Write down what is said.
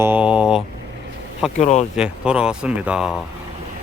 학교로 이제 돌아왔습니다.